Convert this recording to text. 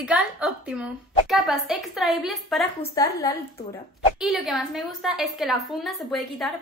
Óptimo. Capas extraíbles para ajustar la altura. Y lo que más me gusta es que la funda se puede quitar.